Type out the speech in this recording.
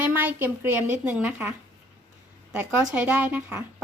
ไหม้เกรียมๆนิดนึงนะคะ แต่ก็ใช้ได้นะคะ